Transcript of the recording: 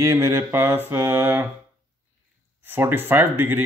ये मेरे पास 45 डिग्री।